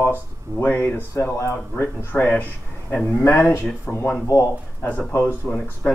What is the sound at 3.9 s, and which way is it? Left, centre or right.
Speech, centre.